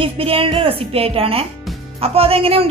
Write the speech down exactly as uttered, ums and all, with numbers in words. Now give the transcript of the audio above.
Beef ബിരിയാണിയുടെ recipe ആയിട്ടാണ്. അപ്പോൾ അതെങ്ങനെ